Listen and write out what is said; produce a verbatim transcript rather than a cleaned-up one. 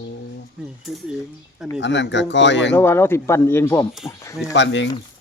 นี่เฮ็ดเอง อันนี้ อันนั้นก็ก่อเอง แล้วว่าเราสิปั้นเองพร้อม ที่ปั้นเอง